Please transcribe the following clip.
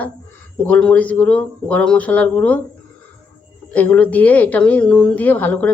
গোলমরিচ গুঁড়ো, গরম মশলার গুঁড়ো, এগুলো দিয়ে এটা আমি নুন দিয়ে ভালো করে।